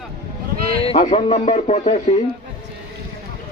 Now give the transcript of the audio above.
আসন নাম্বার 85।